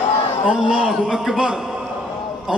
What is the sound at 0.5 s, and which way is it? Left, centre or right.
A man's voice, centre.